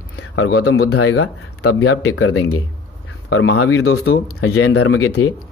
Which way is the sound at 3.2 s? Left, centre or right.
Left.